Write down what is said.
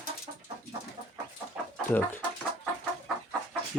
Так.